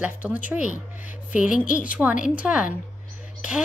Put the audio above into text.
left on the tree, feeling each one in turn.